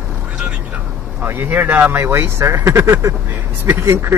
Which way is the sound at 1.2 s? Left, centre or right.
Right.